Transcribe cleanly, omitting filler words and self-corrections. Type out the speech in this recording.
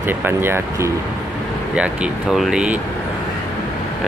เทปันยากิ ยากิโทริ